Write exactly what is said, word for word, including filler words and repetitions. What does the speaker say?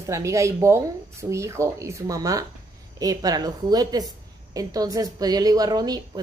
Amiga Ivonne, su hijo y su mamá, eh, para los juguetes. Entonces, pues yo le digo a Ronnie, pues.